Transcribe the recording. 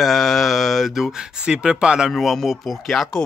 Se prepara, meu amor, porque a